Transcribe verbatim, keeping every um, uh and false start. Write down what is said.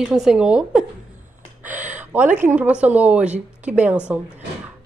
Com o Senhor. Olha quem me proporcionou hoje. Que bênção.